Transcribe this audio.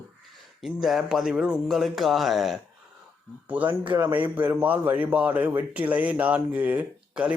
இந்த பதிவில் உங்களுக்காக புதன்கிழமை பெருமாள் வழிபாடு, வெற்றிலை 4.